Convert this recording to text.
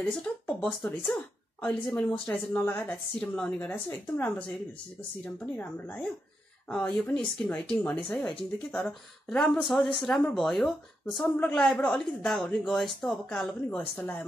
रहेछ, टप्प बस्दो रहेछ। अहिले चाहिँ मैले मोइस्चराइजर नलगाएर सिरम लाउने गरेको छु, एकदम राम्रो छ। यो सिरम पनि राम्रो लाग्यो। यो पनि स्किन व्हाइटिङ भनेछ है, व्हाइटिङ त के, तर राम्रो छ, जस राम्रो भयो। सनब्लक लगाएबाट अलिकति दागहरू पनि गयो जस्तो, अब कालो पनि गयो जस्तो लाग्यो।